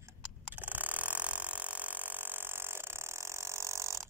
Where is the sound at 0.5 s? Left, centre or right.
Right.